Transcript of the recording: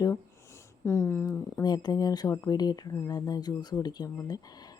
നേരത്തെ ഞാൻ short video ഇട്ടിട്ടുണ്ടായിരുന്നു ജ്യൂസ് കുടിക്കാൻ പോകുന്നത്.